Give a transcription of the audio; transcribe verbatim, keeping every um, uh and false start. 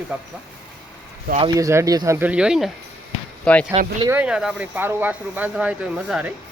કાપવા. તો આવી ઝાડીએ થાંભલી હોય ને, તો અહીં થાંભલી હોય ને તો આપણી પારું વાસરું બાંધવા હોય તો એ મજા રહે.